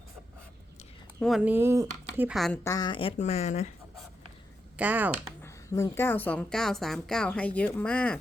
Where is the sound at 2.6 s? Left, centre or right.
Centre.